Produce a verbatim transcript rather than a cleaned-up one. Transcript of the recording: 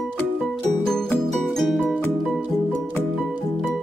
(no speech)